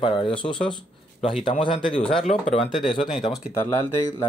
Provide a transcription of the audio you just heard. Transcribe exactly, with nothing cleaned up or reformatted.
Para varios usos. Lo agitamos antes de usarlo, pero antes de eso necesitamos quitar la, la